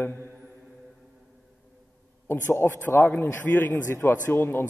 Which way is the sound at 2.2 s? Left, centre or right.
Left.